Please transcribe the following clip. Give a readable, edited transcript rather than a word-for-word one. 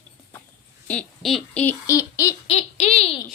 E, E, E, E, E, E, E.